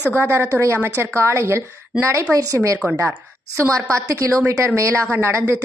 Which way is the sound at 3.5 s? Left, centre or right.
Right.